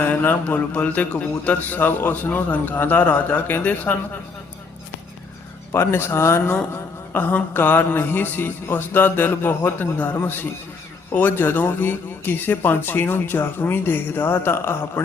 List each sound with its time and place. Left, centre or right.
0.0 s a man's voice: left
5.7 s a man's voice: left